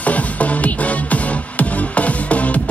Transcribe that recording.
(no speech)